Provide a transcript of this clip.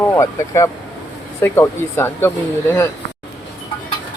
อดนะครับ ไส้กรอกอีสานก็มีนะฮะ